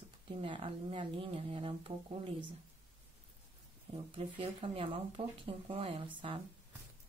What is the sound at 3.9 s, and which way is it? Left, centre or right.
Speech, right.